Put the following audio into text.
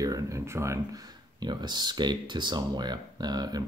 And try and escape to somewhere and